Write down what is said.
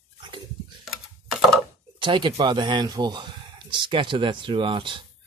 I can take it by the handful and scatter that throughout.